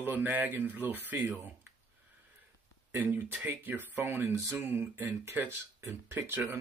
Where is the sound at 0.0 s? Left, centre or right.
Right.